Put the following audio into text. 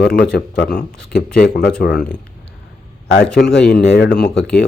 చివరిలో చెప్తాను, స్కిప్ చేయకుండా చూడండి. యాక్చువల్గా ఈ నేరేడు మొక్కకి